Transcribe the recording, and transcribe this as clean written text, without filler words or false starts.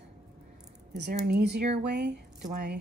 Is there an easier way? Do I